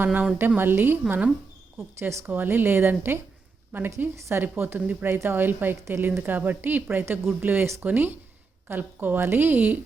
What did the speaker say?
ఉంటే మళ్ళీ మనం కుక్ చేసుకోవాలి, లేదంటే మనకి సరిపోతుంది. ఇప్పుడైతే ఆయిల్ పైకి తేలింది కాబట్టి ఇప్పుడైతే గుడ్లు వేసుకొని కలుపుకోవాలి.